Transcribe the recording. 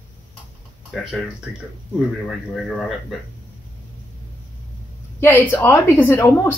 Yes, I don't think there would be a regulator on it, but... Yeah, it's odd because it almost